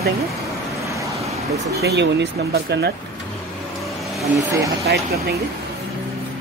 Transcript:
देंगे। देख सकते हैं ये 19 नंबर का नट, हम इसे यहाँ टाइट कर देंगे।